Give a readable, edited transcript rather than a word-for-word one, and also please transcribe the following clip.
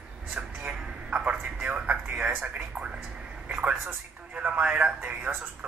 Se obtienen a partir de actividades agrícolas, el cual sustituye a la madera debido a sus